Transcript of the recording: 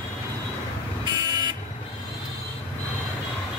(no speech)